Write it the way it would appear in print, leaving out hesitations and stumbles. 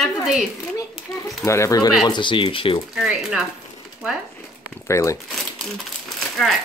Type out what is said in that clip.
Enough of these. Not everybody wants to see you chew. All right, enough. What? Bailey. All right.